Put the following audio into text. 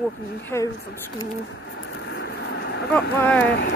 Walking home from school. I got my